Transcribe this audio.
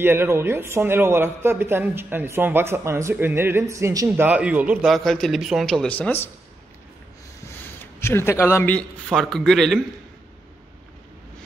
Yerler oluyor. Son el olarak da bir tane hani son wax atmanızı öneririm. Sizin için daha iyi olur. Daha kaliteli bir sonuç alırsınız. Şöyle tekrardan bir farkı görelim.